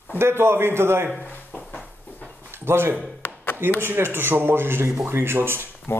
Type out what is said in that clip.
Де тоа винта, дај? Блаже, имаш ли нешто што можеш да ги покриеш очите?